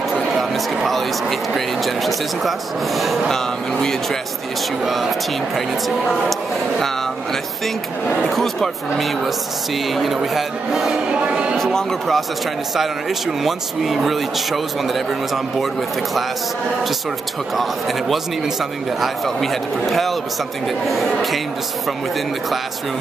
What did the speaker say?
With Ms. Capali's 8th grade Generation Citizen class, and we addressed the issue of teen pregnancy. And I think the coolest part for me was to see, you know, it was a longer process trying to decide on our issue, and once we really chose one that everyone was on board with, the class just sort of took off. And it wasn't even something that I felt we had to propel, it was something that came just from within the classroom.